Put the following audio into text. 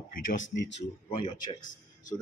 You just need to run your checks. So.